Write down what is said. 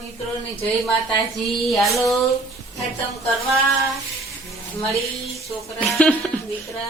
મિત્રોને જય માતાજી. હાલો ખતમ કરવા મળી છોકરા દીકરા.